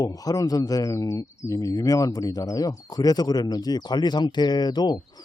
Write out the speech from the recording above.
하론 선생님이 유명한 분이잖아요. 그래서 그랬는지 관리 상태도